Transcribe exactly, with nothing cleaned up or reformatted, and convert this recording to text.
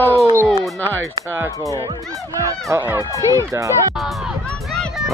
Oh, nice tackle. Uh-oh, he's down.